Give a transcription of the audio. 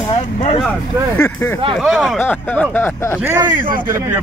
Have mercy. Lord, jeez, it's gonna be a